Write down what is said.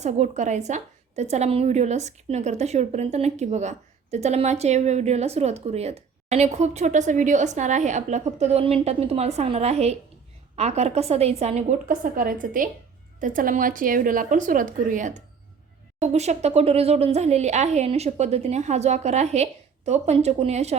असा गोट करायचा. तर चला मग व्हिडिओला स्किप न करता शेवटपर्यंत नक्की बघा. तर चला मग आजच्या या व्हिडिओला सुरुवात करूयात. आणि खूप छोटासा व्हिडिओ असणार आहे आपला, फक्त 2 मिनिटात मी तुम्हाला सांगणार आहे आकार कसा द्यायचा आणि गोट कसा करायचा ते. तर चला मग आजच्या या व्हिडिओला आपण सुरुवात करूयात. बघू शकता कटोरी जोडून झालेली आहे आणि अशा पद्धतीने हा जो आकार आहे तो पंचकोनी अशा.